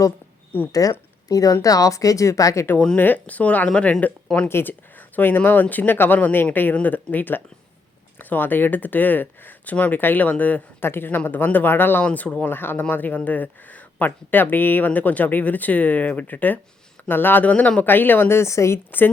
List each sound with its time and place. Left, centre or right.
0.7 s a woman's voice: left
3.0 s speech: left
4.4 s speech: left
10.8 s speech: left
12.0 s speech: left